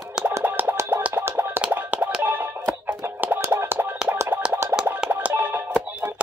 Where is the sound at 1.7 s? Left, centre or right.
Right.